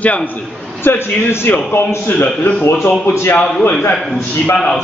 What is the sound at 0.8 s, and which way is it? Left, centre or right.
A man's voice, left.